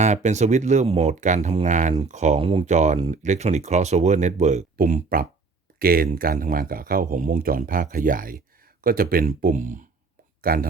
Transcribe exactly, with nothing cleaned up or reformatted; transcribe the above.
เป็นสวิตช์เลือกโหมดการทำงานของวงจร Electronic Crossover Network ปุ่มปรับ gain การทำงานขาเข้าของวงจรภาคขยาย ก็จะเป็นปุ่ม การท